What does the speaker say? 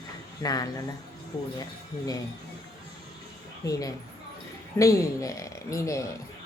นานแล้วนะคู่เนี้ยนี่แน่ นี่แน่ นี่แน่ นี่แน่